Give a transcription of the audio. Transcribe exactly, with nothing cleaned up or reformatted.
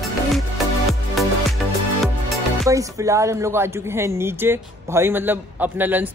Guys फिलहाल हम लोग आ चुके हैं नीचे। भाई मतलब अपना लंच।